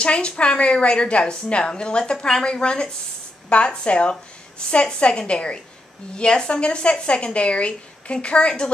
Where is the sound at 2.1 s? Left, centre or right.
Centre.